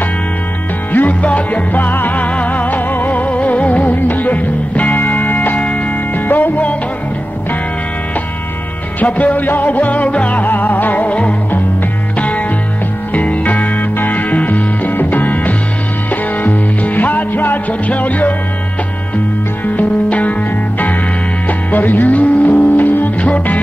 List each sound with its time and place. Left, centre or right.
0.9 s music: left
9.0 s music: left
19.6 s music: left
21.5 s music: left